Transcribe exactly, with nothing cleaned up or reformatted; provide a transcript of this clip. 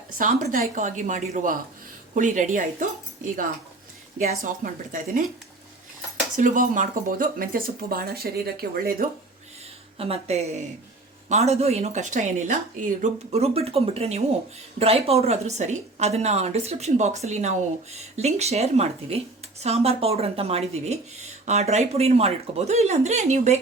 ಸಾಂಪ್ರದಾಯಿಕವಾಗಿ ಮಾಡಿರುವ ಹುಳಿ ರೆಡಿ ಆಯಿತು. ಈಗ ಗ್ಯಾಸ್ ಆಫ್ ಮಾಡಿಬಿಡ್ತಾ ಇದ್ದೀನಿ. ಸುಲಭವಾಗಿ ಮಾಡ್ಕೋಬೋದು. ಮೆಂತ್ಯ ಸೊಪ್ಪು ಬಹಳ ಶರೀರಕ್ಕೆ ಒಳ್ಳೆಯದು ಮತ್ತು ಮಾಡೋದು ಏನೂ ಕಷ್ಟ ಏನಿಲ್ಲ. ಈ ರುಬ್ ರುಬ್ಬಿಟ್ಕೊಂಡ್ಬಿಟ್ರೆ ನೀವು ಡ್ರೈ ಪೌಡ್ರ್ ಆದರೂ ಸರಿ, ಅದನ್ನು ಡಿಸ್ಕ್ರಿಪ್ಷನ್ ಬಾಕ್ಸಲ್ಲಿ ನಾವು ಲಿಂಕ್ ಶೇರ್ ಮಾಡ್ತೀವಿ. ಸಾಂಬಾರು ಪೌಡ್ರ್ ಅಂತ ಮಾಡಿದ್ದೀವಿ. ಆ ಡ್ರೈ ಪುಡಿನೂ ಮಾಡಿಟ್ಕೋಬೋದು, ಇಲ್ಲಾಂದರೆ ನೀವು ಬೇಕಾ.